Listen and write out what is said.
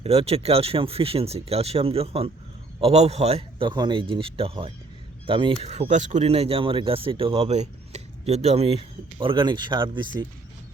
এটা হচ্ছে calcium ফিশিয়েন্সি। Calcium যখন অভাব হয় তখন এই জিনিসটা হয়। তা আমি ফোকাস করি নাই যে আমার গাছে এটা হবে, যেহেতু আমি অর্গানিক সার দিছি।